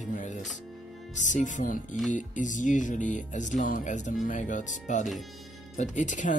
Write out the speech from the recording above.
Siphon is usually as long as the maggot's body, but it can